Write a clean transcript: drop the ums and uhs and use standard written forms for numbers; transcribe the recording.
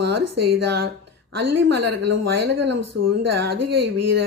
செய்தார். அல்லி மலர்களும் வயல்களும் சூழ்ந்த அதிகை.